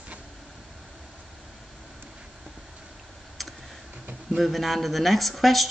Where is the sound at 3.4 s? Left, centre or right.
Centre.